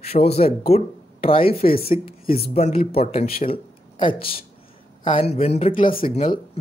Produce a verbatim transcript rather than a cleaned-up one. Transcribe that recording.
Shows a good triphasic His bundle potential H and ventricular signal.